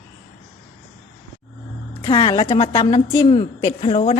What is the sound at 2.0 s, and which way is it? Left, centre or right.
A woman's voice, left.